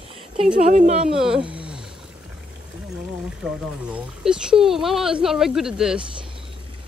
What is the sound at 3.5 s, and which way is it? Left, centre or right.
Speech, centre.